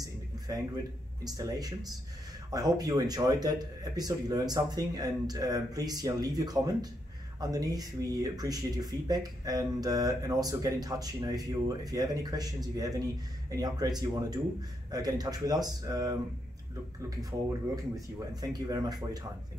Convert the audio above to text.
In Fangrit installations. I hope you enjoyed that episode, you learned something, and please, you know, leave your comment underneath. We appreciate your feedback, and also get in touch. You know, if you have any questions, if you have any upgrades you want to do, get in touch with us. Looking forward to working with you, and thank you very much for your time.